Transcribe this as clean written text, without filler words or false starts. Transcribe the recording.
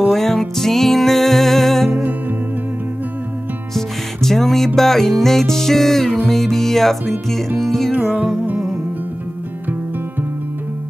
Emptiness. Tell me about your nature, maybe I've been getting you wrong.